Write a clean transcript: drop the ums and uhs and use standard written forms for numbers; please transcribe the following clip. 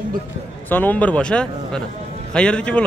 Soni 11 bosh, ha? Mana. Qayerdiki bular?